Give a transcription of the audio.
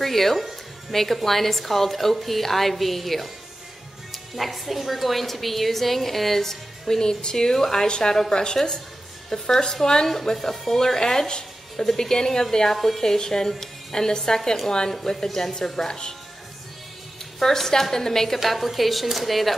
For you. Makeup line is called OPIVU. Next thing we're going to be using is we need two eyeshadow brushes. The first one with a fuller edge for the beginning of the application, and the second one with a denser brush. First step in the makeup application today that